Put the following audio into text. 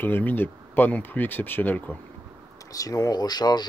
L'autonomie n'est pas non plus exceptionnelle, quoi. Sinon, on recharge.